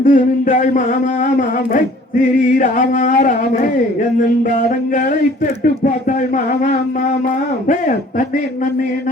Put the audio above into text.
நின்றாள் மாமா மாமா ஸ்ரீ ராமா ராமா என்னன் பாதங்களை தொட்டு பார்த்தாள் மாமா மாமா. தன்னே நன்னே.